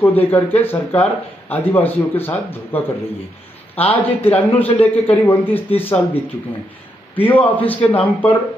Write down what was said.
को देकर के सरकार आदिवासियों के साथ धोखा कर रही है। आज 93 से लेकर करीब 29-30 साल बीत चुके हैं। पीओ ऑफिस के नाम पर।